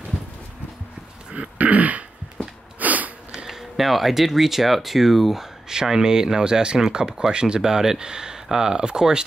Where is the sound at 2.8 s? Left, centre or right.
Right.